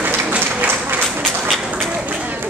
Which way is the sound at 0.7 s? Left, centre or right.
Right.